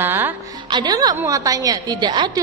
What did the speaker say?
Ada nggak muatannya? Tidak ada.